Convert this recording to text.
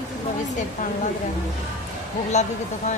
अभी सेब खाण लग रहा है, भूख लगी तो खाए।